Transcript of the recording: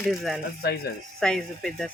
Design. అది size అది. Size పెద్ద.